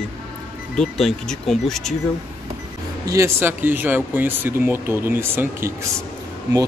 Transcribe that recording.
Do tanque de combustível. E esse aqui já é o conhecido motor do Nissan Kicks.